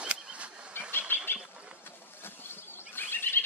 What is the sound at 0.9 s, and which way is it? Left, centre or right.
Bird, left.